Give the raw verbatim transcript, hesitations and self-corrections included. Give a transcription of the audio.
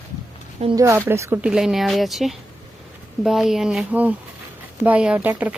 અને જો આપણે સ્કૂટી લઈને આવ્યા છીએ, ભાઈ અને હું. ભાઈ આ ટ્રેક્ટર.